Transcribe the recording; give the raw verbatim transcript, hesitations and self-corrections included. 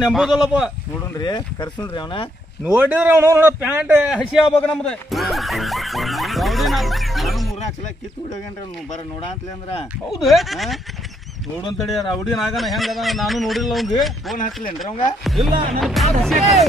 ನಂಬೋದಲ್ಲಪ್ಪ. ನೋಡೋಣ್ರಿ, ಕರ್ಸುಣ್ರಿ ಅವನ. ನೋಡಿದ್ರ ಅವನು ನೋಡ ಪ್ಯಾಂಟ್ ಹಸಿ ಆಗ್ಬೇಕು ನಮ್ದು. ನಾನು ಮೂರ್ನಾಲ್ಕು ಸಲ ಕಿತ್ತು ಬಿಡೋಗೇನ್ರಿ ಅವ್ನು ಬರ ನೋಡ ಅಂತಲೇ ಅಂದ್ರ. ಹೌದು, ನೋಡಂತಡಿ ರೌಡಿ ನಾಗನ ಹೆಂಗ ಅದ ನಾನು ನೋಡಿಲ್ಲ ಅವಂಗ. ಫೋನ್ ಹಚ್ಚಲೇನ್ರಿ ಅವಂಗ? ಇಲ್ಲ, ನನ್ನ ಪ್ಯಾಂಟ್ ಹಸಿ.